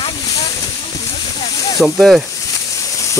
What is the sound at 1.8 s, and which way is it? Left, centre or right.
Speech, centre.